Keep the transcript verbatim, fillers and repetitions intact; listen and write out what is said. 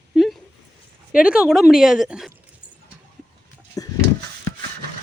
ம், எடுக்கக்கூட முடியாது.